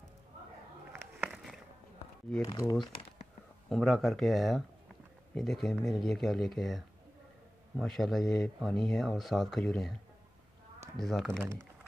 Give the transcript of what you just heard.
ये एक दोस्त उम्रा करके आया, ये देखें मेरे लिए क्या लेके आया। माशाल्लाह ये पानी है और साथ खजूरें हैं। जज़ाकल्लाह जी।